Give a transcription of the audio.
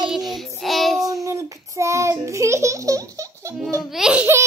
يتسون الكتاب. مبين.